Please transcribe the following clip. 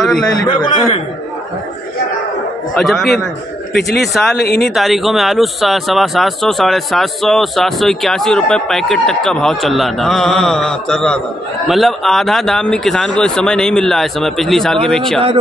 नहीं। और जबकि पिछली साल इन्हीं तारीखों में आलू 725, 750, 781 रुपये पैकेट तक का भाव चल रहा था। हाँ, चल रहा था। मतलब आधा दाम भी किसान को इस समय नहीं मिल रहा है इस समय पिछली साल की अपेक्षा।